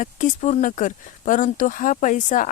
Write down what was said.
नक्कीच पूर्ण कर, परंतु हा पैसा.